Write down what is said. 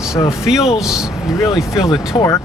So it feels, you really feel the torque.